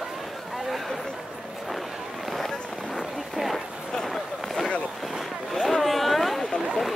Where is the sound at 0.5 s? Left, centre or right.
Centre.